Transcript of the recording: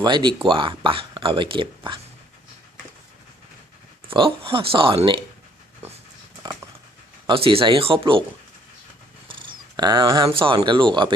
ไว้ดีกว่าปะ เอาไปเก็บปะ โอ้ ซ่อนนี่ เอาสีใส่หื้อครบลูก อ้าว ห้ามซ่อนกั๋นลูก เอาไป